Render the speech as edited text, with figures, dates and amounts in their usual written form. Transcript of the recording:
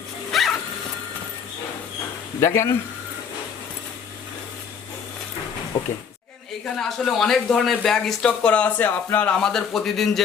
দেখেন, ওকে, এখানে আসলে অনেক ধরনের ব্যাগ স্টক করা আছে। আপনার আমাদের প্রতিদিন যে